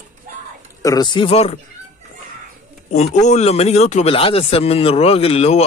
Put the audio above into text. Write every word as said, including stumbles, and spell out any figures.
الريسيفر، ونقول لما نيجي نطلب العدسة من الراجل اللي هو.